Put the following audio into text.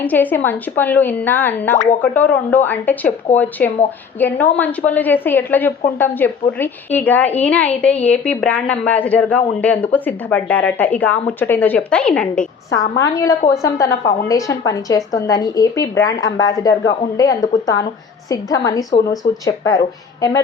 చేసే మంచి పనులు ఇన్నా అన్నా ఒకటో రెండో అంటే చెప్పుకోవచ్చేమో, ఎన్నో మంచి పనులు చేస్తే ఎట్లా చెప్పుకుంటాం చెప్పుర్రి. ఇక ఈయన అయితే ఏపీ బ్రాండ్ అంబాసిడర్గా ఉండేందుకు సిద్ధపడ్డారట. ఇక ఆ ముచ్చటేందో చెప్తా వినండి. సామాన్యుల కోసం తన ఫౌండేషన్ పనిచేస్తుందని, ఏపీ బ్రాండ్ అంబాసిడర్గా ఉండేందుకు తాను సిద్ధమని సోనూ సూద్ చెప్పారు.